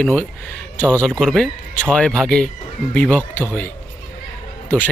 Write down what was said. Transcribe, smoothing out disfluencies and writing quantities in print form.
চলাচল করবে 6 ভাগে বিভক্ত হয়ে। তো।